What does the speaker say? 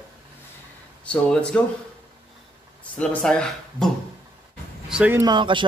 So, let's go! Sa labas tayo. Boom! So yun mga kasya.